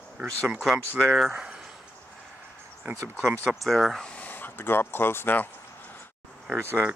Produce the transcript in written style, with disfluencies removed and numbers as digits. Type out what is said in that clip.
There's some clumps there and some clumps up there. I have to go up close now. There's a